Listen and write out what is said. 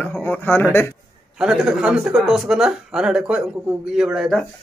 ᱦᱟᱱ ᱦᱟᱸᱰᱮ, ᱦᱟᱱᱛᱮ ᱠᱷᱚᱡ ᱴᱚᱥ ᱠᱟᱱᱟ, ᱦᱟᱱ ᱦᱟᱸᱰᱮ ᱠᱷᱚᱡ ᱩᱱᱠᱩ ᱠᱚ ᱤᱭᱟᱹ ᱵᱟᱲᱟᱭᱮᱫᱟ᱾